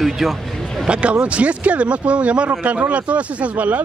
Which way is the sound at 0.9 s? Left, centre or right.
Right.